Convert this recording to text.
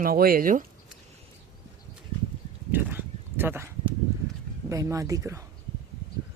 હોય જો જોતા જોતા બે માં દીકરો.